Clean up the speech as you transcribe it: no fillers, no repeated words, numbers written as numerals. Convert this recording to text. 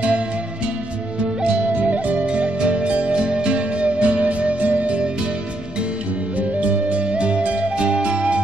(no speech)